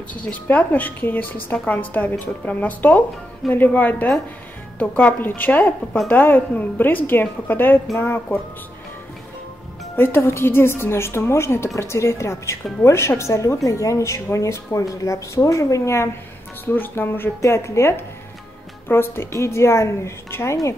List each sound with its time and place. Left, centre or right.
0.1 s a woman's voice: centre
9.9 s a woman's voice: left
16.6 s a woman's voice: left
17.4 s a woman's voice: left